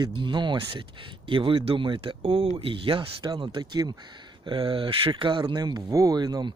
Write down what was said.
Підносять. І ви думаєте: о, і я стану таким шикарним воїном.